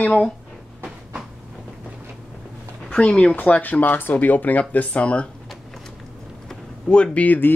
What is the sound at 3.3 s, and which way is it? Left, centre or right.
Speech, left.